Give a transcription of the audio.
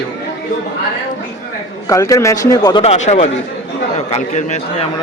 কালকের ম্যাচ নিয়ে কতটা আশাবাদী? হ্যাঁ, কালকের ম্যাচ নিয়ে আমরা।